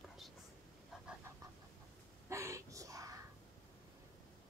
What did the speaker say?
Precious. Yeah.